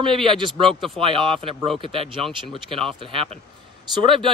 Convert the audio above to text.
Maybe I just broke the fly off and it broke at that junction, which can often happen. So what I've done